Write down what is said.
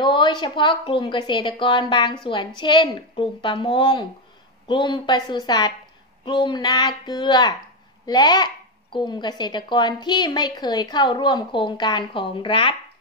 โดยเฉพาะกลุ่มเกษตรกรบางส่วนเช่น กลุ่มประมง กลุ่มปศุสัตว์ กลุ่มนาเกลือ และกลุ่มเกษตรกรที่ไม่เคยเข้าร่วมโครงการของรัฐ